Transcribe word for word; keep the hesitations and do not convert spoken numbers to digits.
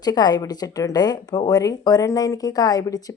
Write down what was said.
കായ പിടിച്ചിട്ടുണ്ട്. അപ്പോൾ ഒരു ഒരെണ്ണം എനിക്ക് കായ പിടിച്ച്.